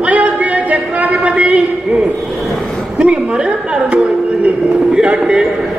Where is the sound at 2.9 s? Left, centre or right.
Centre.